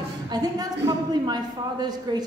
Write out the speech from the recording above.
I think that's probably my father's greatest.